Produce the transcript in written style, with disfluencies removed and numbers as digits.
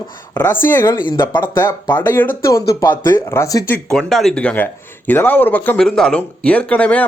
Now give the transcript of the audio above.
ரசிகர்கள் இந்த படத்தை படையெடுத்து வந்து பார்த்து ரசித்து கொண்டாடிட்டு இருக்காங்க. இதெல்லாம் ஒரு பக்கம் இருந்தாலும் ஏற்கனவே.